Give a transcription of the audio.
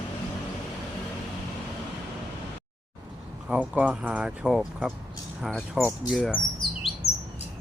เขาก็หาโฉบครับ หาโฉบเหยื่อ